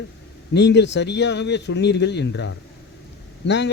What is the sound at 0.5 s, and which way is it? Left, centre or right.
Speech, left.